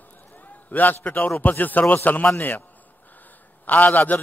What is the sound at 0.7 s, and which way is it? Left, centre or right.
Speech, left.